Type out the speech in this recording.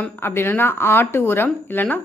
அப்படி இல்லைன்னா ஆட்டு உரம், இல்லைன்னா